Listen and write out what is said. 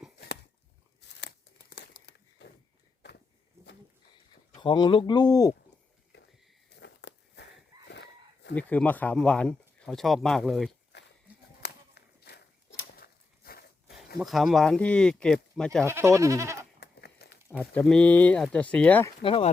ของลูกๆ นี่คือมะขามหวานเขาชอบมากเลย มะขามหวานที่เก็บมาจากต้น อาจจะมีอาจจะเสียนะครับ